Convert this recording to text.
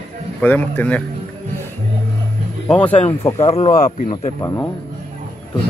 Podemos tener. Vamos a enfocarlo a Pinotepa, ¿no? Tú